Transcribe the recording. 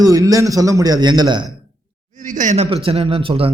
இல்லைன்னு சொல்ல முடியாது. எங்களை அமெரிக்கா என்ன பிரச்சனைன்னு சொல்கிறாங்க.